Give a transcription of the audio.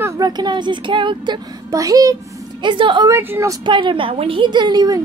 Recognize his character, but he is the original Spider-Man when he didn't even